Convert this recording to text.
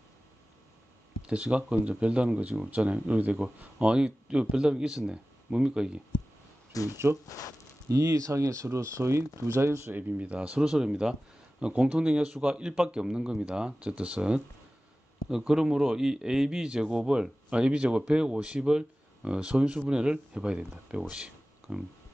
됐을까? 그건 이제 별다른 거 지금 없잖아요. 이렇게 되고, 이거 별다른 게 있었네. 뭡니까, 이게? 있죠? 2 이상의 서로소인 두 자연수 AB입니다. 서로소입니다. 공통된 약수가 1밖에 없는 겁니다. 저 뜻은. 그러므로 이 AB 제곱을, AB 제곱 150을 소인수 분해를 해봐야 된다. 150. 그럼.